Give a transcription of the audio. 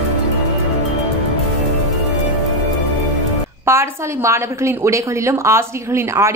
பாடசாலை மாணவர்களின் உடைகளிலும் ஆசிரியர்களின் ஆடை.